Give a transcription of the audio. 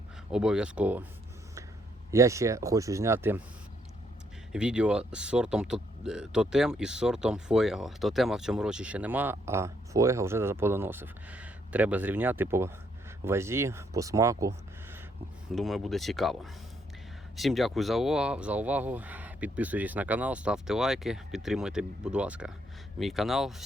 Обов'язково. Я ще хочу зняти відео з сортом Тотем і з сортом Фуего. Тотема в цьому році ще нема, а Фуего вже заплодоносив. Треба зрівняти по вазі, по смаку. Думаю, буде цікаво. Всім дякую за увагу. Підписуйтесь на канал, ставте лайки, підтримуйте, будь ласка, мій канал.